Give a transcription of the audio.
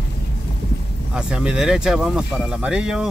Hacia mi derecha vamos para el amarillo.